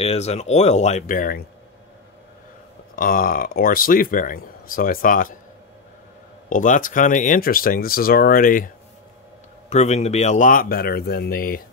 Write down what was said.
is an Oilite bearing or a sleeve bearing. So I thought, well, that's kind of interesting. This is already proving to be a lot better than the